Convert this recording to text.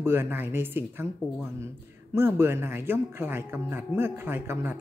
เบื่อหน่ายในสิ่งทั้งปวง เมื่อเบื่อหน่ายย่อมคลายกำหนัด เมื่อคลายกำหนัด